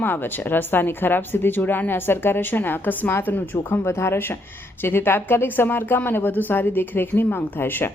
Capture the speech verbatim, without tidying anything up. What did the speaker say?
આવે છે. રસ્તાની ખરાબ સ્થિતિ જોડાણને અસર કરે છે અને અકસ્માતનું જોખમ વધારે છે, જેથી તાત્કાલિક સમારકામ અને વધુ સારી દેખરેખની માંગ થાય છે.